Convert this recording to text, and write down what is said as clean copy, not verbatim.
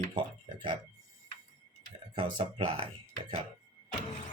Pot นะครับ เข้า supply นะครับ